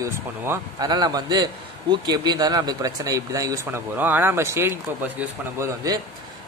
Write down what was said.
Use பண்ணுவோம். அதனால் நம்ம வந்து ஊக்கு எப்படி இருந்தாலும் நம்மளுக்கு பிரச்சனை, இப்படி தான் யூஸ் பண்ண போகிறோம். ஆனால் நம்ம shading purpose use பண்ணும்போது வந்து